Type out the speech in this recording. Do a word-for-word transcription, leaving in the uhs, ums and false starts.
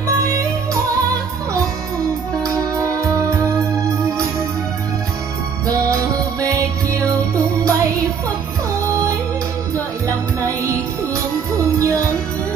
Mấy hoa không tàn, cờ về chiều tung bay phấp phới, gợi lòng này thương thương nhớ.